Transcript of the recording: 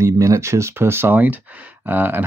Miniatures per side, and